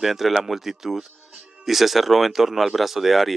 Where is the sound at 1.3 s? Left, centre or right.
Centre.